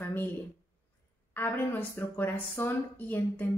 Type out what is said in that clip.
Familia. Abre nuestro corazón y entendimiento.